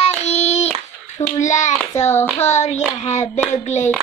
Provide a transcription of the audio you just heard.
Hula sohor yaha begley.